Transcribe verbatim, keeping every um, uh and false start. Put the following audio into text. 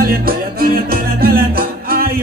Talia, talia, talia, talia, talia, ay.